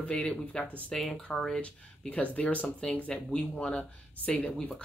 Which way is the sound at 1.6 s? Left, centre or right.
Left.